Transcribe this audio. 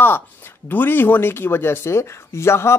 दूरी होने की वजह से यहाँ।